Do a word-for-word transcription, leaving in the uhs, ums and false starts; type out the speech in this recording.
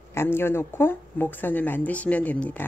남겨놓고 목선을 만드시면 됩니다.